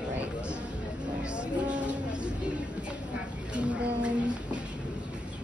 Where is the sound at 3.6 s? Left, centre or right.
Centre.